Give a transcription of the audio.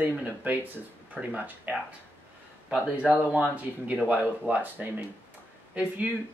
Steaming of beets is pretty much out. But these other ones you can get away with light steaming. If you